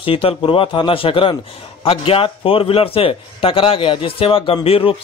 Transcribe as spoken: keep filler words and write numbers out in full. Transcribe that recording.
शीतलपुरवा थाना शकरन अज्ञात four wheeler से टकरा गया, जिससे वह गंभीर रूप।